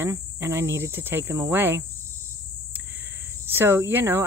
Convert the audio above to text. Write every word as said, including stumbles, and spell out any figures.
And I needed to take them away. So, you know,